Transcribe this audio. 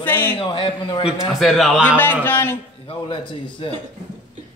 That ain't gonna happen right now. I said it out loud. Get back, Johnny. You hold that to yourself.